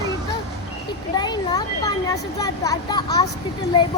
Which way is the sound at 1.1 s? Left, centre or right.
Centre.